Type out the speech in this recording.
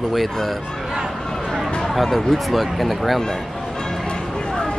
The way how the roots look in the ground there.